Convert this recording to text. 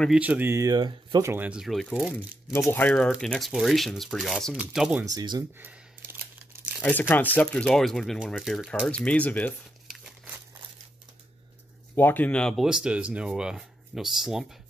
Of each of the filter lands is really cool. And Noble Hierarch and Exploration is pretty awesome. And Double in Season. Isochron Scepter's always would have been one of my favorite cards. Maze of Ith. Walking Ballista is no slump.